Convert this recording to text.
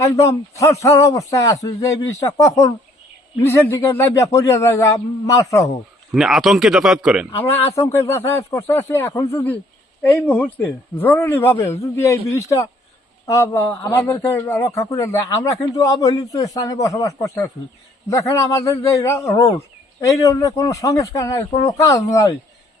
একদম থরথর অবস্থায় আছি যে এই ব্রিজটা কখন নিচের দিকে দাবিয়া পড়িয়া যায় মালসহ। মানে আতঙ্কে যাতায়াত করেন? আমরা আতঙ্কে যাতায়াত করতে আছি। এখন যদি এই মুহূর্তে জরুরিভাবে যদি এই ব্রিজটা আমাদেরকে রক্ষা করে দেয়, আমরা কিন্তু অবহেলিত স্থানে বসবাস করতে আছি। দেখেন আমাদের যে রোড, এই রোডে কোনো সংস্কার নাই, কোনো কাজ নাই।